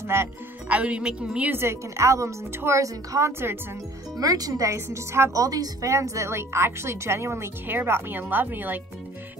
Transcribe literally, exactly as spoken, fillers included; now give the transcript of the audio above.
And that I would be making music and albums and tours and concerts and merchandise and just have all these fans that like actually genuinely care about me and love me. Like,